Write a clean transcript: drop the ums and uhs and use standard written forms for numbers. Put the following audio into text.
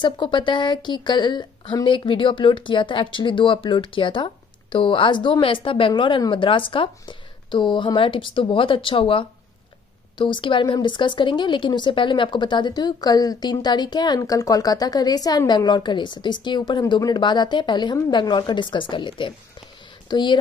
सबको पता है कि कल हमने एक वीडियो अपलोड किया था, एक्चुअली दो अपलोड किया था। तो आज दो मैच था, बेंगलोर एंड मद्रास का। तो हमारा टिप्स तो बहुत अच्छा हुआ, तो उसके बारे में हम डिस्कस करेंगे। लेकिन उससे पहले मैं आपको बता देती हूँ, कल 3 तारीख है एंड कल कोलकाता का रेस है एंड बेंगलोर का रेस है। तो इसके ऊपर हम 2 मिनट बाद आते हैं, पहले हम बेंगलोर का डिस्कस कर लेते हैं। तो ये।